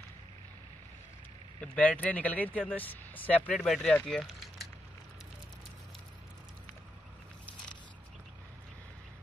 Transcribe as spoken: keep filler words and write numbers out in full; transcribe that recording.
ये बैटरी निकल गई, इसके अंदर सेपरेट बैटरी आती है।